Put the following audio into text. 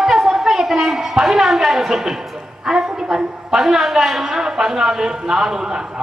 சொற்கள் எத்தனை? 14,000 சொற்கள். அதை கூட்டி பாருங்க. 14,000னா 14 4 1.